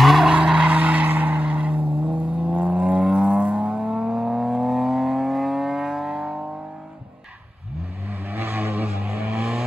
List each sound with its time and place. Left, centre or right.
0.0 s skidding: centre
0.3 s skidding: centre
0.7 s vehicle: right
1.0 s vehicle: right; by 6.3 s centre
8.3 s vehicle: right
8.8 s vehicle: centre